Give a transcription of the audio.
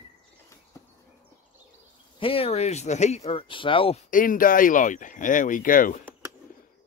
Here is the heater itself in daylight. There we go.